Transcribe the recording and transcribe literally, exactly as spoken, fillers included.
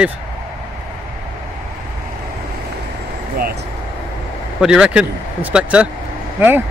Right. What do you reckon, Inspector? Huh?